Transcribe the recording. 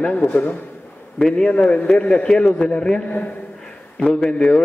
Perdón, venían a venderle aquí a los de la Real. Los vendedores.